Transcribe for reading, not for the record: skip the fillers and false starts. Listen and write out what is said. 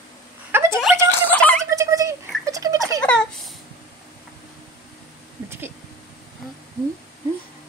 Bachiki, bachiki, bachiki, bachiki, bachiki, bachiki, bachiki. Bachiki.